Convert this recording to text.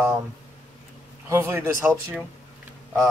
Hopefully this helps you.